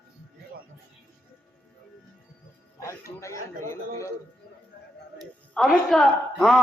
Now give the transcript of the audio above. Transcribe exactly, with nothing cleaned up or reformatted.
ಅದಕ್ಕ. ಹಾ.